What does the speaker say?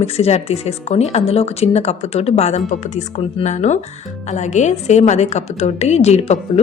Mixie jar తీసేసుకొని అందులో ఒక చిన్న కప్పుతోటి బాదం పప్పు తీసుకుంటున్నాను. అలాగే సేమ్ అదే కప్పుతోటి జీడిపప్పులు.